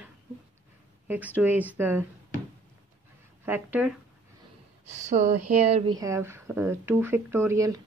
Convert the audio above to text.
X2 is the factor. So here we have 2 factorial.